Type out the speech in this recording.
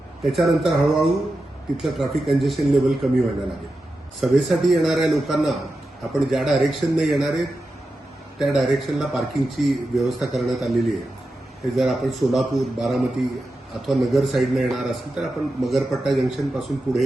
त्याच्यानंतर हळूहळू तिथलं traffic congestion level कमी व्हायला लागेल. सभेसाठी येणाऱ्या लोकांना आपण ज्या डायरेक्शनने येणार आहे त्या डायरेक्शनला पार्किंगची व्यवस्था करण्यात आलेली आहे. हे जर आपण सोलापूर, बारामती अथवा नगर साईडनं येणार असेल तर आपण मगरपट्टा जंक्शनपासून पुढे.